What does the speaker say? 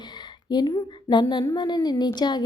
ಏನು ನನ್ನ ಅನುಮಾನನೇ ನಿಜ.